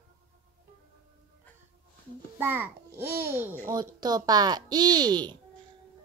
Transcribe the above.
바이. 오토바이.